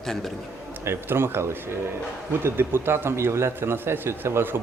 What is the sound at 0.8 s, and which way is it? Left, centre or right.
A man's voice, right.